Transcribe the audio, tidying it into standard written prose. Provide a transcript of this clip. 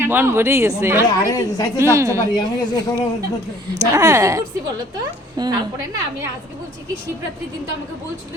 মন ভরে গেছে। আরে যাইতে যাচ্ছে পারি আমি। হ্যাঁ। কি করছি বলো তো? তারপরে না আমি আজকে বলছি কি, শিবরাত্রির দিন তো আমাকে বলছিল।